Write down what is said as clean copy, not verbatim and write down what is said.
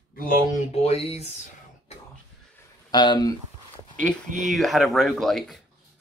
Long boys. Oh, God. If you had a roguelike,